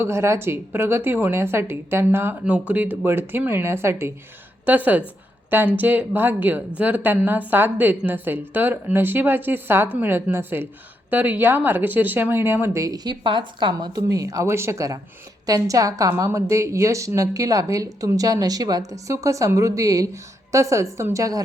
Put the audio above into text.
घराची प्रगती होण्यासाठी, त्यांना नोकरीत बढती मिळण्यासाठी, तसंच त्यांचे भाग्य जर त्यांना साथ देत नसेल तर नशिबाची साथ मिळत नसेल तर या मार्गशीर्ष महिन्यामध्ये ही 5 कामं तुम्ही अवश्य करा. त्यांच्या कामामध्ये यश नक्की लाभेल, तुमच्या नशिबात सुख समृद्धी येईल, तसंच तुमच्या घरात.